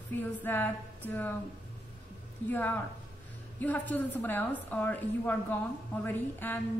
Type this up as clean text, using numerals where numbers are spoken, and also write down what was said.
Feels that you have chosen someone else, or you are gone already, and